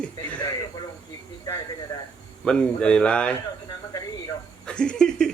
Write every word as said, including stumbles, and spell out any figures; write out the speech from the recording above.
เป็นจังไดบ่ลงคลิปดีใจเป็นจังได มันอะไรหลาย ดอกฉะนั้นมันก็ดีดอก